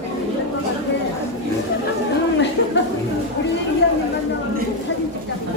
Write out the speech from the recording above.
우리 이장님 만나고 사진 찍자.